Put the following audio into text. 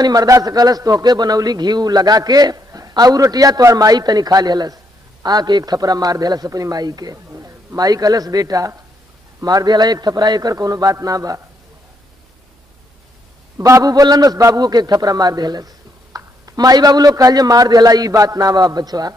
मर्दा से कहलस तोहके बनौली घी लगा के आ उ रोटिया तोहर माई तनी खा लेहलस। आके एक थपरा मार देहलस अपनी माई के। माई कहलस बेटा मार देहला एक थपरा, एकर कोनो बात ना बा। बाबू बोलन बस बाबू के एक थपरा मार देहलस। माई बाबू लोग कहल जे मार देहला ई बात ना बा बचवा।